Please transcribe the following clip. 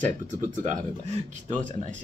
ちゃいブツブツがあるの。祈祷じゃないし。